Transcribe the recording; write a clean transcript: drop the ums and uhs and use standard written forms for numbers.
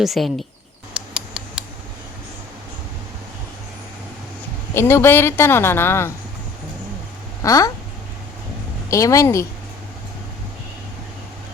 చూసేయండి. ఎందుకు బెదిరిస్తాను నానా? ఏమైంది?